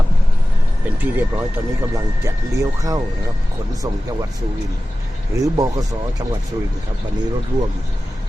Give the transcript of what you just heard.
เป็นที่เรียบร้อยตอนนี้กำลังจะเลี้ยวเข้านะครับ ขนส่งจังหวัดสุรินทร์หรือบขสจังหวัดสุรินทร์ครับวันนี้รถร่วม